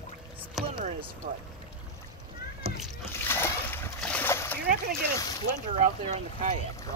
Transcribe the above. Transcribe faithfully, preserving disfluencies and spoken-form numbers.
Splinter in his foot. You're not gonna get a splinter out there in the kayak, girl.